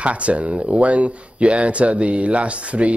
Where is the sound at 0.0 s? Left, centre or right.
Right.